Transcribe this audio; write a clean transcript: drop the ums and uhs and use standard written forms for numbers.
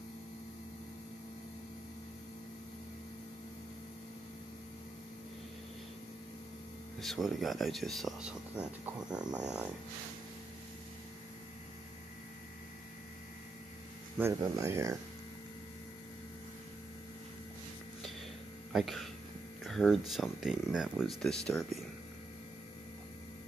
I swear to God, I just saw something at the corner of my eye. Might have been my hair. I heard something that was disturbing.